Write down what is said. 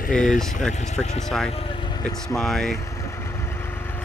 Is a construction site. It's my